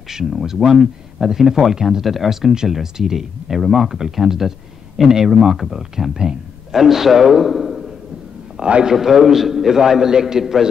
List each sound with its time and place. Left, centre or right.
0.1 s a man's voice: centre
8.6 s a man's voice: right
8.9 s speech: centre